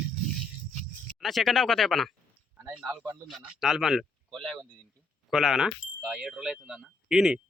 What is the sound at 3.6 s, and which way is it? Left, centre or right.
Speech, centre.